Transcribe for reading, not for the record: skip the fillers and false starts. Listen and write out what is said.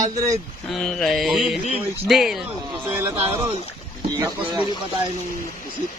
100. Okay. Deal. Masaya tayo ron. Tapos bili pa tayo ng pusit.